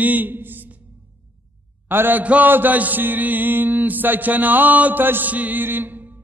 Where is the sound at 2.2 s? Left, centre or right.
Right.